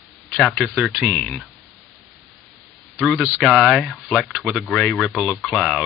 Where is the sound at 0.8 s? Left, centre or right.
Centre.